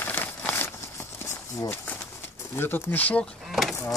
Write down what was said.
Вот. И этот мешок.